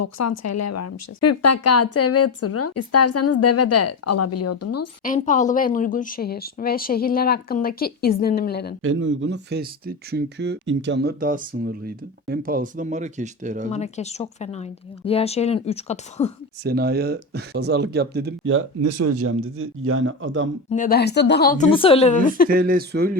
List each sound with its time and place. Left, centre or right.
0.0 s speech: left
5.0 s speech: left
8.8 s speech: right
13.7 s speech: centre
16.6 s speech: right
20.7 s speech: left
22.4 s speech: right